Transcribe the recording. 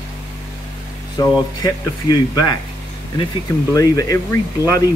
So I've kept a few back. And if you can believe it, every bloody